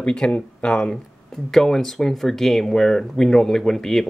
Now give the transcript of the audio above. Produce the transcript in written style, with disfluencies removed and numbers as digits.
We can go and swing for game where we normally wouldn't be able.